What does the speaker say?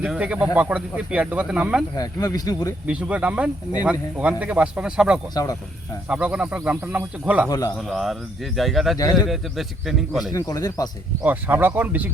দিক থেকে বা বাঁকুড়া দিক থেকে পিয়ারডোবাতে নামবেন। হ্যাঁ, কিংবা বিষ্ণুপুরে। বিষ্ণুপুরে নামবেন, ওখান থেকে বাস পাবেন সাবড়াকোন। সাবড়াকোন, হ্যাঁ। সাবড়াকোন আপনার গ্রামটার নাম হচ্ছে ঘোলা। ঘোলা। হলো। আর যে জায়গাটা আছে, এটা হচ্ছে basic training college. কলেজের পাশে। ও, সাবড়াকোন বেসিক।